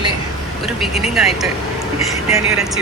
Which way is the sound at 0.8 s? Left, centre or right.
Centre.